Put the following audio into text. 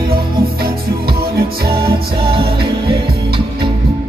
Lo'u fatu o le tātā lelei.